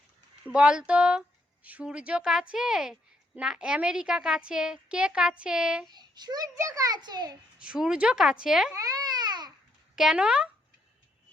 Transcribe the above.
বলতো, সূর্য কাছে না আমেরিকা কাছে, কে কাছে? সূর্য কাছে। সূর্য কাছে? হ্যাঁ। কেন?